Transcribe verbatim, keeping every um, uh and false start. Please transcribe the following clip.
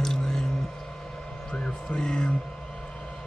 And then for your fan,